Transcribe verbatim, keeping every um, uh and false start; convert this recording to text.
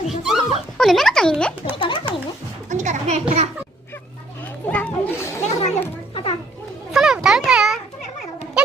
어, 내 매너장 있네? 그니까 매너장 있네. 언니 가자. 그래, 가자. 진짜. 내가 먼저 가자. 선우 나올 거야.